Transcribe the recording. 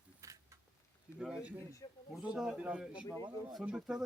Şimdi Burada da biraz düşme var ama fındıkta da.